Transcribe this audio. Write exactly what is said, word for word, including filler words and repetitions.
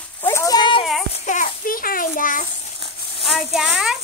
Which Over is there. Behind us. Our dad.